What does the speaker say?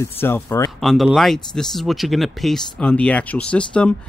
Itself, all right? On the lights, this is what you're going to paste on the actual system.